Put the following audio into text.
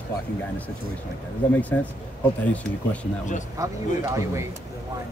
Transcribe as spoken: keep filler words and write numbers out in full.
Blocking guy in a situation like that. Does that make sense? Hope that answers your question that way. How do you evaluate the line?